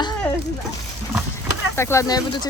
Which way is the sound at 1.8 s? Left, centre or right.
Centre.